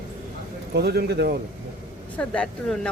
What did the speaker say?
কতজনকে দেওয়া হলো? Sir, that.